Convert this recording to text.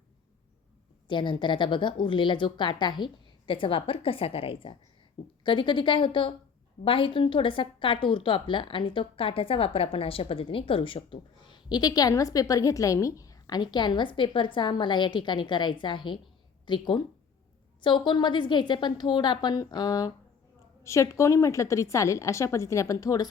त्यानंतर आता बघा, उरलेला जो काट आहे त्याचा वापर कसा करायचा. कधी कधी काय होतं, बाहीतून थोडासा काट उरतो आपला आणि तो काठाचा वापर आपण अशा पद्धतीने करू शकतो. इथे कॅनव्हास पेपर घेतला आहे मी आणि कॅनव्हास पेपरचा मला या ठिकाणी करायचा आहे त्रिकोण. चौकोनमध्येच घ्यायचं आहे, पण थोडं आपण षटकोनी म्हटलं तरी चालेल. अशा पद्धतीने आपण थोडंसं.